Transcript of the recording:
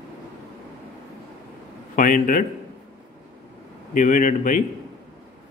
500 divided by.